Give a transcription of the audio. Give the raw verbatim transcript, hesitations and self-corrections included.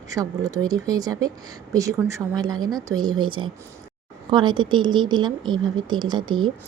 সবগুলো তৈরি হয়ে যাবে। বেশিক্ষণ সময় লাগে না, তৈরি হয়ে যায়। কড়াইতে তেল দিয়ে দিলাম। এইভাবে তেলটা দিয়ে।